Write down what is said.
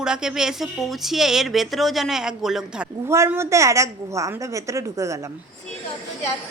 গুহা কেভে এসে পৌঁছিয়ে এর ভেতরেও যেন এক গোলকধাঁধা, গুহার মধ্যে আর এক গুহা। আমরা ভেতরে ঢুকে গেলাম।